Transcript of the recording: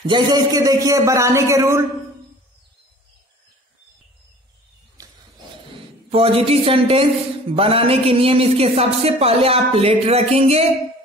जैसे इसके देखिए बनाने के rule, positive sentence बनाने के नियम इसके सबसे पहले आप लेट रखेंगे।